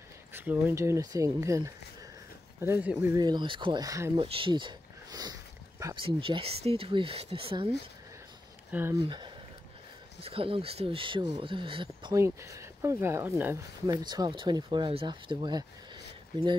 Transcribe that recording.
Exploring, doing a thing, and I don't think we realised quite how much she'd perhaps ingested with the sand. It's quite long story short, there was a point, probably about, I don't know, maybe 12, 24 hours after, where we